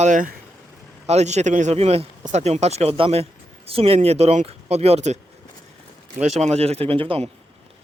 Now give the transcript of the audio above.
Ale dzisiaj tego nie zrobimy. Ostatnią paczkę oddamy sumiennie do rąk odbiorcy. Bo jeszcze mam nadzieję, że ktoś będzie w domu.